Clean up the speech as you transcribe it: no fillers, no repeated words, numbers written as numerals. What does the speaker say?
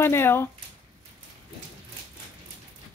Nail.